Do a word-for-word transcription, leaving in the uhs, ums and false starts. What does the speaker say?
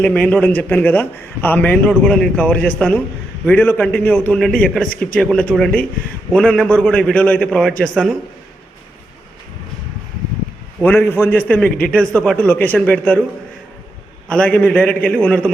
Main road అని చెప్పాను కదా, ఆ మెయిన్ రోడ్ కూడా నేను కవర్ చేస్తాను. వీడియోలో కంటిన్యూ అవుతూ ఉండండి, ఎక్కడ స్కిప్ చేయకుండా చూడండి. ఓనర్ నెంబర్ కూడా ఈ వీడియోలో అయితే ప్రొవైడ్ చేస్తాను. ఓనర్కి ఫోన్ చేస్తే మీకు డీటెయిల్స్తో పాటు లొకేషన్ పెడతారు. అలాగే మీరు డైరెక్ట్గా వెళ్ళి ఓనర్తో.